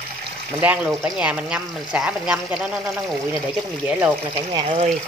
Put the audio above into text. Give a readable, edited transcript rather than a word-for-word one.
Mình đang luộc cả nhà, mình ngâm, mình xả, mình ngâm cho nó nguội này để cho mình dễ luộc nè cả nhà ơi.